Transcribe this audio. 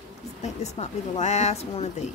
I think this might be the last one of these.